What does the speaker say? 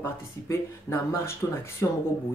Participer na marche to na action moko boye.